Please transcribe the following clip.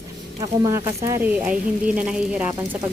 Ako mga kasari ay hindi na nahihirapan sa